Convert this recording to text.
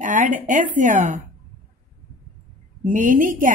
Add S here. Many.